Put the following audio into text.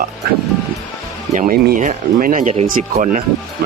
ยังไม่มีนะไม่น่าจะถึง10 คนนะ